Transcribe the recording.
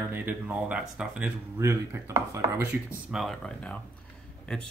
Marinated and all that stuff, and it's really picked up the flavor. I wish you could smell it right now. It's